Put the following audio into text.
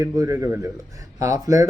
80 രൂപയൊക്കെ വിലയുള്ളൂ. Half laid.